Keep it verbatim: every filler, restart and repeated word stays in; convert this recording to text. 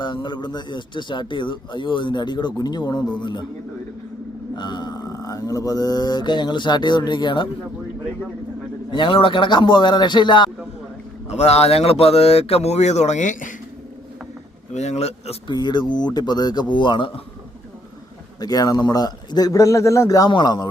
ഞങ്ങൾ ഇവിടുന്ന് just start ചെയ്തു. അയ്യോ, ഇതിന്റെ അടി കൂടെ കുനിഞ്ഞു പോകണമെന്ന് തോന്നുന്നില്ല. ആ, ഞങ്ങൾ പതുക്കെ ഞങ്ങൾ സ്റ്റാർട്ട് ചെയ്തുകൊണ്ടിരിക്കുകയാണ്. ഞങ്ങളിവിടെ കിടക്കാൻ പോവാ, വേറെ രക്ഷയില്ല. അപ്പോൾ ആ ഞങ്ങളിപ്പോൾ അതൊക്കെ മൂവ് ചെയ്ത് തുടങ്ങി. ഇപ്പോൾ ഞങ്ങൾ സ്പീഡ് കൂട്ടി പതുക്കെ പോവാണ്. ഇതൊക്കെയാണ് നമ്മുടെ ഇത്. ഇവിടെ എല്ലാം ഇതെല്ലാം ഗ്രാമങ്ങളാണോ?